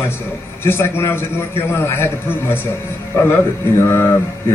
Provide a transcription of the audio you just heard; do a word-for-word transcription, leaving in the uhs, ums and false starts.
Myself. Just like when I was at North Carolina, I had to prove myself. I love it. You know, uh, you